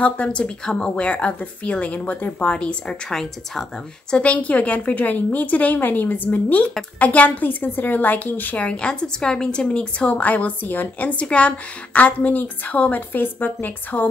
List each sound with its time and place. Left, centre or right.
0.0 s a woman's voice: left
3.1 s a woman's voice: centre
4.1 s a woman's voice: left
8.6 s a woman's voice: left